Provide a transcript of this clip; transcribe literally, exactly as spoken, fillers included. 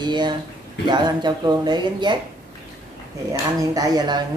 Vợ anh Châu Cương để gánh vác. Thì anh hiện tại giờ là.